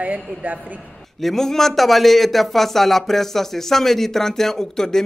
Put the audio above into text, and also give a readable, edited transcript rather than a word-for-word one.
Et d'Afrique. Le mouvement Tabalé était face à la presse ce samedi 31 octobre.